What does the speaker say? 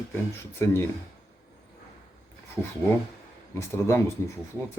Що це не фуфло. Нострадамус не фуфло, це.